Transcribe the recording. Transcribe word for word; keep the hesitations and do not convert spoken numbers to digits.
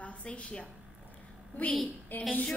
South Asia. We ensure.